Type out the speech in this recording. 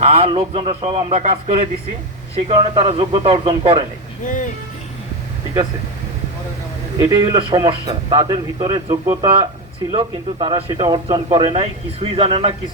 আর লোকজনরা সব আমরা কাজ করে দিছি, সেই কারণে তারা যোগ্যতা অর্জন করেনি। ঠিক আছে, এটাই হলো সমস্যা। তাদের ভিতরে যোগ্যতা ছিল কিন্তু তারা সেটা অর্জন করে নাই, কিছুই জানে না।